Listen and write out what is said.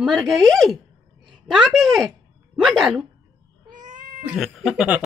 मर गई? कहाँ पे है? मत डालू।